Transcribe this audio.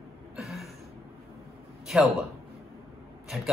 क्या हुआ? झटका।